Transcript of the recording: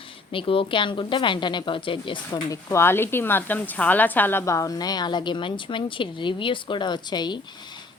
మీకు ఓకే అనుకుంటే వెంటనే పర్చేజ్ చేసుకోండి. క్వాలిటీ మాత్రం చాలా చాలా బాగున్నాయి. అలాగే మంచి మంచి రివ్యూస్ కూడా వచ్చాయి.